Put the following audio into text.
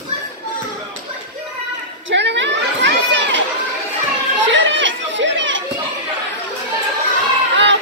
Turn around, pass it. Shoot it, shoot it. Oh.